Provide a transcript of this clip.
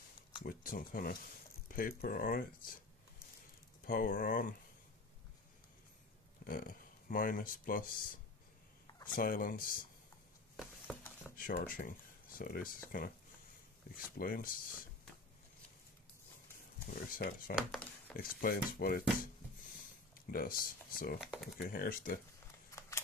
With some kind of paper on it. Power on, minus, plus, silence, charging. So this is kind of explains, very satisfying, explains what it does. So okay, here's the